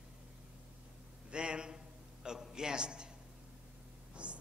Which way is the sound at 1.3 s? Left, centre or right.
Centre.